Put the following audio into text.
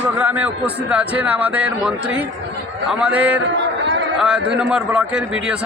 প্রোগ্রামে উপস্থিত আছেন আমাদের মন্ত্রী, আমাদের 2 নম্বর ব্লকের বিডিও।